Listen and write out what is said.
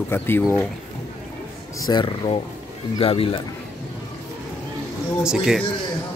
Educativo Cerro Gavilán. Así que.